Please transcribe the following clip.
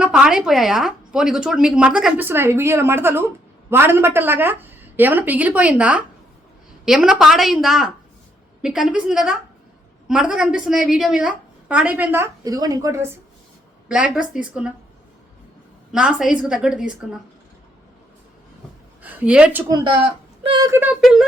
పాడైపోయాయా? పోనీ చూడు, మీకు మడత కనిపిస్తున్నాయి వీడియోలో మడతలు. వాడిన బట్టల్లాగా ఏమైనా పిగిలిపోయిందా? ఏమైనా పాడైందా? మీకు కనిపిస్తుంది కదా, మడత కనిపిస్తున్నాయి వీడియో మీద. పాడైపోయిందా? ఇదిగోండి ఇంకో dress, black dress తీసుకున్నా, నా సైజుకు తగ్గట్టు తీసుకున్నా. ఏడ్చుకుంటా నాకు నా పిల్ల.